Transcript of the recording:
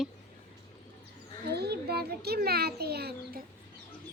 ఈ బర్రెకి మేత వేస్తాం.